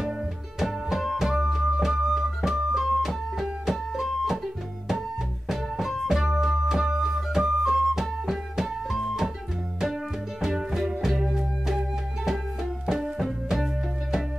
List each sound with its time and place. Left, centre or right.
0.6 s music: centre
5.5 s music: centre
10.4 s music: centre
12.8 s music: centre